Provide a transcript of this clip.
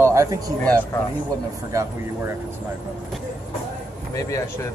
I think he left, but he wouldn't have forgot who you were after tonight, brother. Maybe I should.